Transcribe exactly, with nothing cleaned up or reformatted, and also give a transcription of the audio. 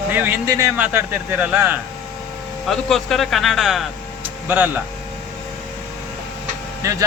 ನೀವು ಹಿಂದಿನೇ ಮಾತಾಡ್ತಿರ್ತೀರಲ್ಲ, ಅದಕ್ಕೋಸ್ಕರ ಕನ್ನಡ ಬರಲ್ಲ. ನೀವು.